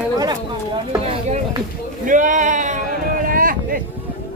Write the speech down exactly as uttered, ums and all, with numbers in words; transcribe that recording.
Lah, lah.